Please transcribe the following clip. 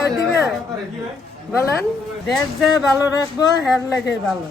দিবে বলেন? দেশ যে ভালো রাখবো হের লেগেই ভালো।